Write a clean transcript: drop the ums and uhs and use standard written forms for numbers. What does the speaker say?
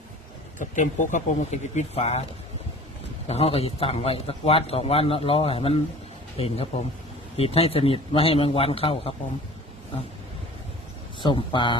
ก็เต็มปุ๊บครับผม มันก็จะปิดฝา แล้วเราก็จะตั้งไว้สักวันสองวันเนาะ รอให้มันเป็นครับผม ปิดให้สนิทไม่ให้แมงวันเข้าครับผม ส้มปลา